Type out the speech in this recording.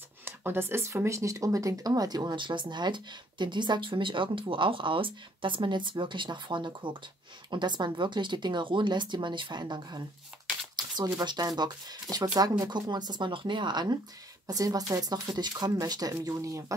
Und das ist für mich nicht unbedingt immer die Unentschlossenheit, denn die sagt für mich irgendwo auch aus, dass man jetzt wirklich nach vorne guckt und dass man wirklich die Dinge ruhen lässt, die man nicht verändern kann. So, lieber Steinbock, ich würde sagen, wir gucken uns das mal noch näher an. Mal sehen, was da jetzt noch für dich kommen möchte im Juni.